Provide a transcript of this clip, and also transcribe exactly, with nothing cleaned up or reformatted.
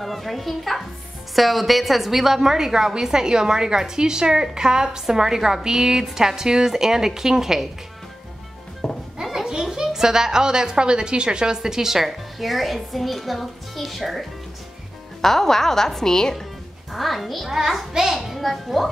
Little drinking cups. So it says, we love Mardi Gras. We sent you a Mardi Gras t-shirt, cups, some Mardi Gras beads, tattoos, and a king cake. That's a king cake? So that, oh, that's probably the t-shirt. Show us the t-shirt. Here is the neat little t-shirt. Oh, wow, that's neat. Ah, neat. Wow, that's big. Isn't that cool?